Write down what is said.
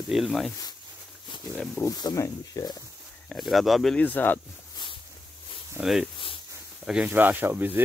Dele, mas ele é bruto também, bicho. É graduabilizado. Olha aí. Aqui a gente vai achar o bezerro.